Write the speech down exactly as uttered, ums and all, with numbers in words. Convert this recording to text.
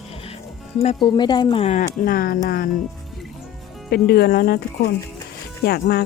แม่ปูไม่ได้มานานนาน เป็นเดือนแล้วนะทุกคน อยากมา